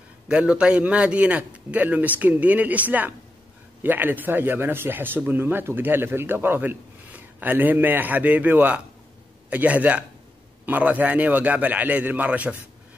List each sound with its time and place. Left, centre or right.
0.3 s a man's voice: centre